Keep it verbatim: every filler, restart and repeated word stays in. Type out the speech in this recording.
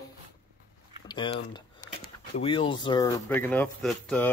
And the wheels are big enough that uh,